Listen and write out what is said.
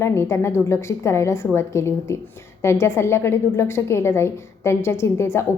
मुलांनी त्यांना दुर्लक्षित करायला सुरुवात केली होती. त्यांच्या सल्ल्याकडे दुर्लक्ष केलं जाई. त्यांच्या चिंतेचा.